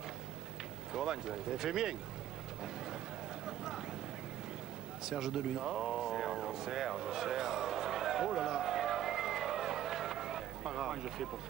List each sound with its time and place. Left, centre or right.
0.9 s speech: centre
3.4 s vehicle: centre
5.0 s a sound: centre